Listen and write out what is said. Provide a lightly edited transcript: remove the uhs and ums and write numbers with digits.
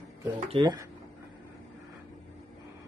Thank you.